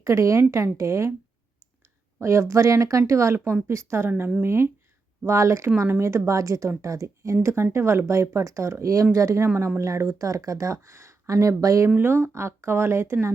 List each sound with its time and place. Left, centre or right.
0.0 s speech: right
2.2 s speech: right
11.9 s speech: right